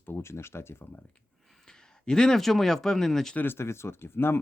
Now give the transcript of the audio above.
Сполучених Штатів Америки. Єдине, в чому я впевнений на 400%, нам